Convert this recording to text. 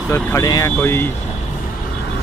तो खड़े हैं कोई।